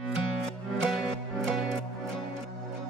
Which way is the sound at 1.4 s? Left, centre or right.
Centre.